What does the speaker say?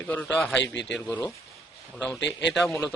গরুটা হাইব্রিডের গরু মোটামুটি। এটা মূলত।